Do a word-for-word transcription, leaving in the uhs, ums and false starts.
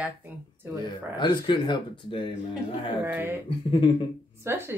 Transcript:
Reacting to it fresh. Yeah, I just couldn't help it today, man. I had Right. to. Especially.